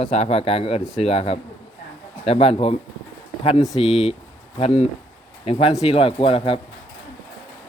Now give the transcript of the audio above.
าษาภาคกลางก็เอิ้นเสือครับ แต่บ้านผม1,400 1,400กว่าแล้วครับ